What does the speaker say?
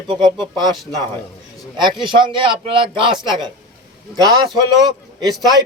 প্রকল্প পাশ না হয়। একই সঙ্গে আপনারা গাছ লাগান। গাছ হলো স্থায়ী।